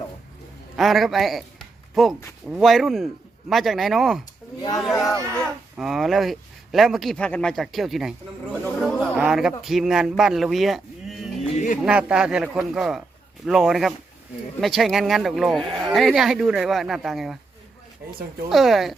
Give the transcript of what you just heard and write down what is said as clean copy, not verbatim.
นะครับไอ้พวกวัยรุ่นมาจากไหนเนาะ อ๋อแล้วเมื่อกี้พากันมาจากเที่ยวที่ไหน นะครับทีมงานบ้านละเวีย หน้าตาแต่ละคนก็หล่อนะครับ ไม่ใช่งานดอกหล่ออันนี้ให้ดูหน่อยว่าหน้าตาไงวะ เออ